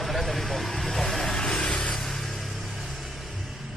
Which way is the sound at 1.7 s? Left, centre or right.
Left.